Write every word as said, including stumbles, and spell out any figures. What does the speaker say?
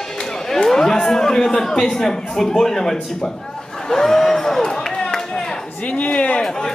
Я смотрю, это песня футбольного типа. Зенит!